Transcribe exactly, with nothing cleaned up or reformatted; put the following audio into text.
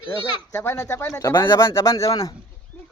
চাপাই না, চাপাই না। চাপানা, চাপানা, চাপানা, চাপানা।